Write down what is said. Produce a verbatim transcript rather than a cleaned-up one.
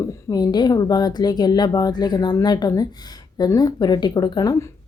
മീനിന്റെ ഉൾഭാഗത്തിലേക്ക് എല്ലാ ഭാഗത്തിലേക്കും നന്നായിട്ടൊന്ന് ഇതൊന്ന് പുരട്ടി കൊടുക്കണം.